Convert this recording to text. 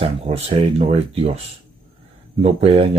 San José no es Dios. No puede.